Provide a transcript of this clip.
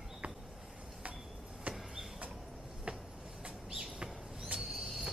(no speech)